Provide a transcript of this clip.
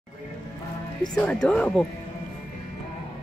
You're so adorable.